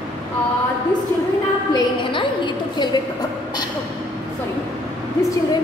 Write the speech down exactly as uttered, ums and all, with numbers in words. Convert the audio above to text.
This children are playing, है ना, ये तो खेल रहे, sorry, this children.